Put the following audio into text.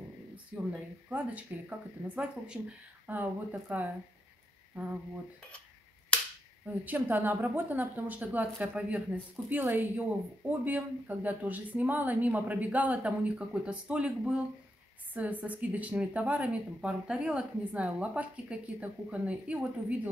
Съемной вкладочкой, или как это назвать, в общем, вот такая вот. Чем-то она обработана, потому что гладкая поверхность. Купила ее в Оби, когда тоже снимала, мимо пробегала, там у них какой-то столик был со скидочными товарами, там пару тарелок, не знаю, лопатки какие-то кухонные. И вот увидела.